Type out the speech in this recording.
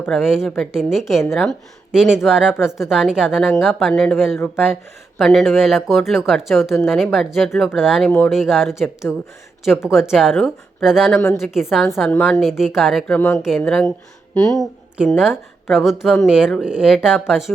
ప్రవేశపెట్టింది కేంద్రం. దీని ద్వారా ప్రస్తుతానికి అదనంగా 12,000 కోట్లు ఖర్చవుతుందని బడ్జెట్లో ప్రధాని మోడీ గారు చెప్పుకొచ్చారు. ప్రధానమంత్రి కిసాన్ సమ్మాన్ నిధి కార్యక్రమం కేంద్రం కింద ప్రభుత్వం ఏటా పశు.